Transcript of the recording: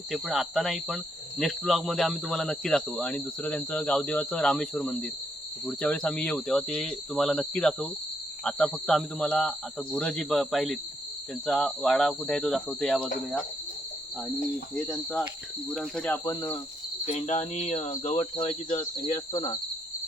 ते पण आत्ता नाही, पण नेक्स्ट ब्लॉगमध्ये आम्ही तुम्हाला नक्की दाखवू. आणि दुसरं त्यांचं गावदेवाचं रामेश्वर मंदिर, पुढच्या वेळेस आम्ही येऊ तेव्हा ते तुम्हाला नक्की दाखवू. आता फक्त आम्ही तुम्हाला आता गुरं जी पाहिलीत त्यांचा वाडा कुठे आहे तो दाखवतो या बाजूला या. आणि हे त्यांचा गुरांसाठी आपण पेंडा आणि गवत ठेवायची जर हे असतो ना.